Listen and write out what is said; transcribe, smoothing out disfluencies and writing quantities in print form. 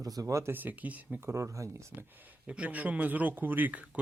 Розвиватись якісь мікроорганізми. Якщо ми з року в рік